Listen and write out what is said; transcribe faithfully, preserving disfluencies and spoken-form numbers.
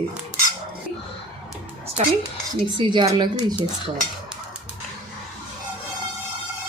Stove mixie జార్లోకి తీసేసుకోవాలి.